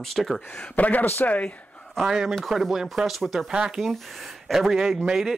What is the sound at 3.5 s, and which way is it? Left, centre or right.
Speech, centre.